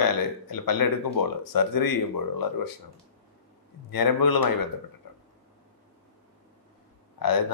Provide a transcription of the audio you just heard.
അല്ല, പല്ലെടുക്കുമ്പോൾ സർജറി ചെയ്യുമ്പോഴുള്ള ഒരു പ്രശ്നം ഞരമ്പുകളുമായി ബന്ധപ്പെട്ടിട്ടാണ്. അതായത്.